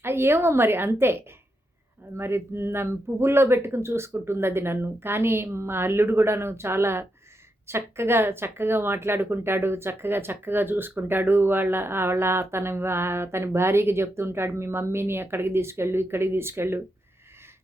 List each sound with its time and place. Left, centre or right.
0.0 s a woman's voice: right